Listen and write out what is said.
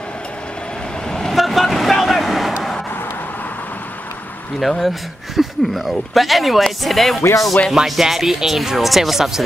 The fucking building! You know him? No. But anyway, today we are with my daddy, Angel. Say what's up to